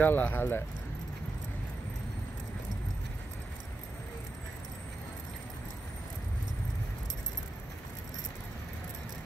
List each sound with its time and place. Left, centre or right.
0.0 s speech: left